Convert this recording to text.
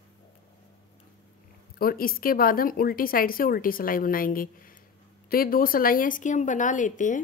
और इसके बाद हम उल्टी साइड से उल्टी सिलाई बनाएंगे। तो ये दो सिलाइयाँ इसकी हम बना लेते हैं।